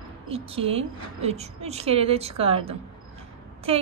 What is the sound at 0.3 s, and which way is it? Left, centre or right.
A woman's voice, centre.